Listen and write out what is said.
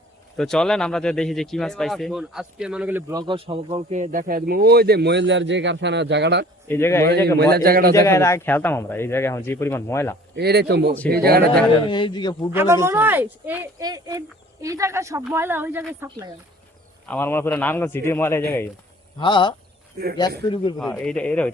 তো চলেন আমরা যে দেখি যে কি মাছ পাইছে। শোন, আজকে মনে করলে ব্লগ সকলকে দেখা দিব ওই যে মহিলার যে কারখানা জায়গাটা, এই জায়গায় ময়লার জায়গাটা এই জায়গায় আগে খেলতাম আমরা, এই জায়গায় এখন যে পরিমাণ ময়লা। এটাই তো এই জায়গাটা দেখা এইদিকে ফুটবল। আমার মনে হয় এই জায়গায় সব ময়লা ওই জায়গায় সাপ্লাই হয়। আমার মনে হয় পুরো নামগঞ্জ সিটির ময়লা এই জায়গায়। হ্যাঁ, গ্যাস তৈরি করবো। হ্যাঁ, এইটা।